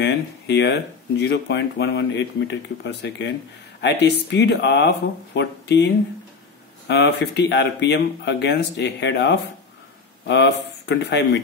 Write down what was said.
Here 0.118 meter cube per second at a speed of 1450 rpm against a head of 25 meter.